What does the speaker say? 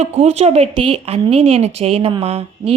కూర్చోబెట్టి అన్నీ నేను చేయనమ్మా. నీ